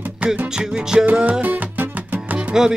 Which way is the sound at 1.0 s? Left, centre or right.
Right.